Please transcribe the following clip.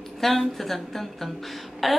Tan, tan, tan, tan.